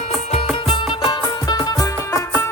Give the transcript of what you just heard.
(no speech)